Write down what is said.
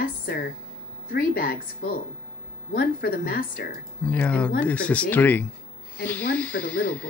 Yes, sir. 3 bags full. One for the master. and one Yeah, this is for the dame, 3. And one for the little boy.